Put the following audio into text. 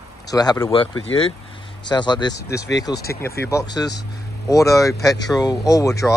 So we're happy to work with you. Sounds like this vehicle's ticking a few boxes. Auto, petrol, all-wheel drive.